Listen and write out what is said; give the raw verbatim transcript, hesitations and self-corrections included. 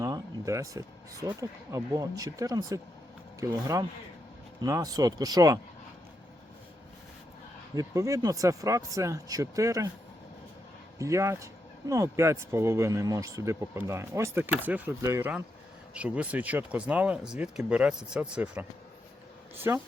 На десять соток або чотирнадцять кілограм на сотку. Що? Відповідно, це фракція чотири, п'ять, ну п'ять з половиною може сюди попадає. Ось такі цифри для Іран, щоб ви собі чітко знали, звідки береться ця цифра. Все.